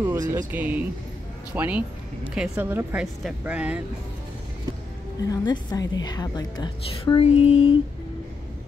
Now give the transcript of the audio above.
Looking 20. Okay, so a little price difference. And on this side they have like the tree.